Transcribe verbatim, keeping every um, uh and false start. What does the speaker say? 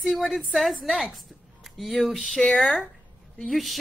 See what it says next. You share, you share.